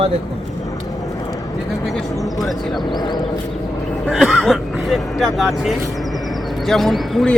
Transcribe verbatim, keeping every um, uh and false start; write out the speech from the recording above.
দেখুন, যেখান থেকে শুরু করেছিলাম, প্রত্যেকটা গাছে যেমন কুড়ি।